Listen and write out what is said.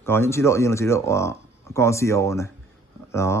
Có những chế độ như là chế độ coaxial này. Đó.